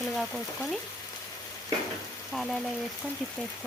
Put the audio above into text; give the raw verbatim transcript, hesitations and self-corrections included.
ముక్కలుగా కోసుకొని పాలలో వేసుకొని తిప్పేసుకో.